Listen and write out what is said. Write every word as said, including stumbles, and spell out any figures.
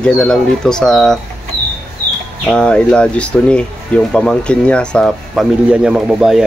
Na lang dito sa uh, ila Jestoni, yung pamangkin niya sa pamilya niya, mga kababayan.